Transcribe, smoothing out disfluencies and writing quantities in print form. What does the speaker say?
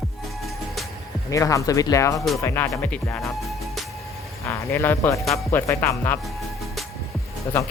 อันนี้เราทำสวิตช์แล้วก็คือไฟหน้าจะไม่ติดแล้วนะครับ อันนี้เราเปิดครับ เปิดไฟต่ำนะครับ จะสังเกต